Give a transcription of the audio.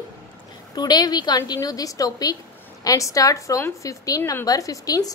Today we continue this topic and start from 15 number 15.